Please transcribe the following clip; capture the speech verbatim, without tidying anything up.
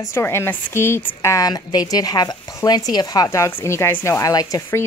Store in Mesquite, um, they did have plenty of hot dogs, and you guys know I like to freeze.